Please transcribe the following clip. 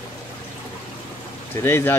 Today's